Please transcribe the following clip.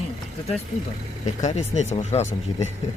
Це десь туди. Яка різниця, ми ж разом їде.